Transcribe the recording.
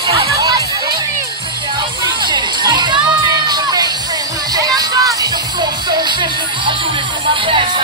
I look like Stevie.